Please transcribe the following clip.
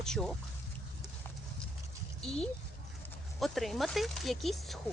І отримати якийсь сход.